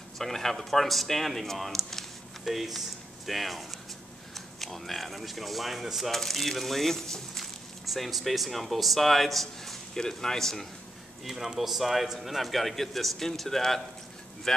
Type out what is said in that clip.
So I'm going to have the part I'm standing on face down on that. And I'm just going to line this up evenly. Same spacing on both sides. Get it nice and even on both sides. And then I've got to get this into that vat.